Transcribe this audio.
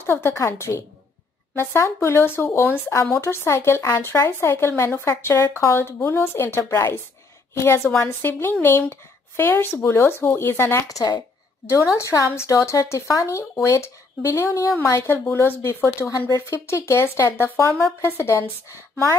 Of the country. Massad Boulos, who owns a motorcycle and tricycle manufacturer called Boulos Enterprise. He has one sibling named Fares Boulos, who is an actor. Donald Trump's daughter Tiffany wed billionaire Michael Boulos before 250 guests at the former president's